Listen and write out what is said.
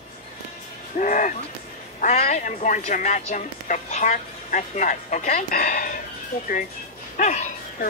I am going to imagine the park at night, okay? Okay.